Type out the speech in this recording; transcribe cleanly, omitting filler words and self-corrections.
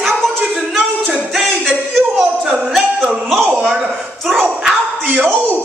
I want you to know today that you ought to let the Lord throw out the old.